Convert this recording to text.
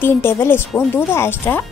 3 table spoon दूध extra.